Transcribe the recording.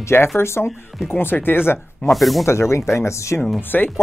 Jefferson, e com certeza uma pergunta de alguém que está aí me assistindo, não sei.